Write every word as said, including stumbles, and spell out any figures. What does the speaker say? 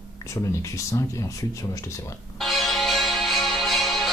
Sur le Nexus cinq et ensuite sur le H T C One.